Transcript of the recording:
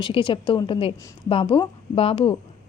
కౌశికి చెప్తూ ఉంటుంది, బాబు బాబు.